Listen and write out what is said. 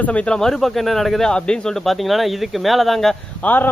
சமயத்துல மறுபக்கம் என்ன நடக்குது அப்படின்னு சொல்லிட்டு பாத்தீங்கன்னா இதுக்கு மேலதாங்க 6:30.